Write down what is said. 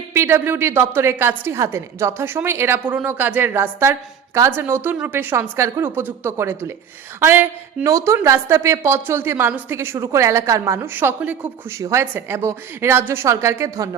PWD দপ্তরের কাজটি হাতে নেয়। যথাসময়ে এরা পুরনো কাজের রাস্তার কাজ নতুন রূপে সংস্কার করে উপযুক্ত করে তোলে। আর নতুন রাস্তা পেয়ে পথ চলতি মানুষ থেকে শুরু করে এলাকার মানুষ সকলে খুব খুশি হয়েছেন এবং রাজ্য সরকারকে ধন্যবাদ।